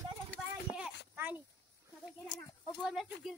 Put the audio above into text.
दोबारा ये है पानी और वो मैं।